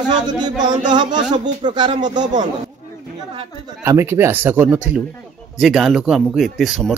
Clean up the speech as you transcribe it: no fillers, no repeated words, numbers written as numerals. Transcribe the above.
ଯଦି ବନ୍ଦ ହବ, ସବୁ ପ୍ରକାର ମଦ ବନ୍ଦ। ଆମେ କେବେ ଆଶା କରିନଥିଲୁ ଯେ ଗାଁ ଲୋକ ଆମକୁ ଏତେ ସମର୍ଥନ।